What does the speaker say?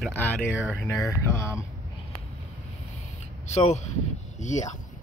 An eye there and there. So yeah.